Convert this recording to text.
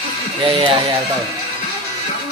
Ya, tahu.